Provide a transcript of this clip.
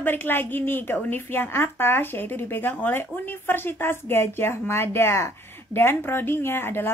Balik lagi nih ke univ yang atas, yaitu dipegang oleh Universitas Gadjah Mada. Dan prodinya adalah